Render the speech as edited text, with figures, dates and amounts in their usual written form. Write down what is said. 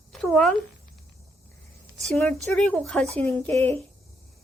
또한 짐을 줄이고 가시는 게.